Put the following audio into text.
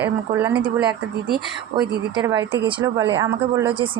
কল্যাণীদি বলে একটা দিদি, ওই দিদিটার বাড়িতে গেছিলো। বলে আমাকে বললো যে।